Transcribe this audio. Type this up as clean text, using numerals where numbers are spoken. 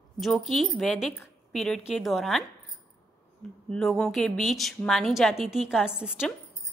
जो कि वैदिक पीरियड के दौरान लोगों के बीच मानी जाती थी कास्ट सिस्टम।